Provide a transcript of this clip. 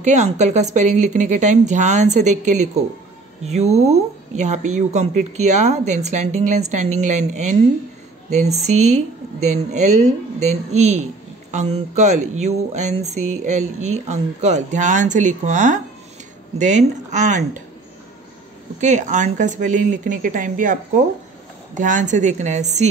Okay, uncle का spelling लिखने के टाइम ध्यान से देख के लिखो। You, यहाँ पे you complete किया, then slanting line, standing line N, then C, then L, then E, uncle, UNCLE, uncle, ध्यान से लिखो। हाँ, then aunt. Okay, aunt का स्पेलिंग लिखने के टाइम भी आपको ध्यान से देखना है। सी।